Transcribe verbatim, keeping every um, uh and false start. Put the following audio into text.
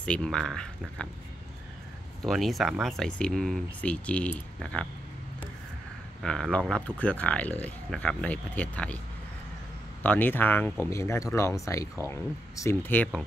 ซิมมานะครับ ตัวนี้สามารถใส่ซิม สี่จี นะครับ อรองรับทุกเครือข่ายเลยนะครับในประเทศไทย ตอนนี้ทางผมเองได้ทดลองใส่ของซิมเทพของ